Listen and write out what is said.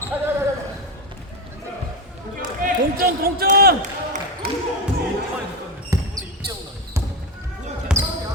동점, 동점!